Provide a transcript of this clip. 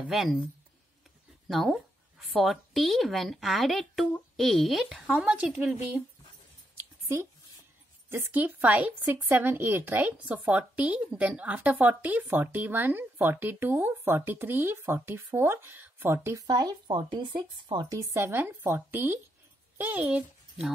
Now 40 when added to 8, how much it will be? See, just keep 5, 6, 7, 8, right? So 40, then after 40, 41, 42, 43, 44, 45, 46, 47, 48. Now